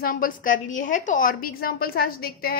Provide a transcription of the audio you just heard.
Examples कर लिए हैं, तो और भी एग्जाम्पल्स आज देखते हैं।